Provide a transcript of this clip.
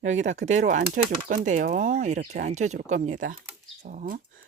여기다 그대로 앉혀 줄 건데요. 이렇게 앉혀 줄 겁니다. 그래서